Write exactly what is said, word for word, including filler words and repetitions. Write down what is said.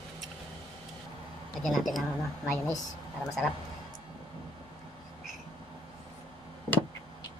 Lagyan natin ng ano, mayonnaise para masarap.